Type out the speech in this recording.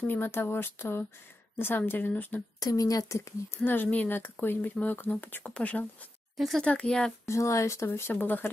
Мимо того, что на самом деле нужно. Ты меня тыкни. Нажми на какую-нибудь мою кнопочку, пожалуйста. Как-то так, я желаю, чтобы все было хорошо.